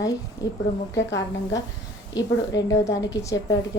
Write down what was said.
ఇప్పుడు ముఖ్య కారణంగా ఇప్పుడు రెండవ దానికి చెప్పాడు.